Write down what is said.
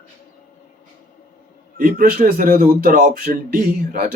ಈ ಪ್ರಶ್ನೆ ಸರಿಯಾದ ಉತ್ತರ ಆಪ್ಷನ್ ಡಿ.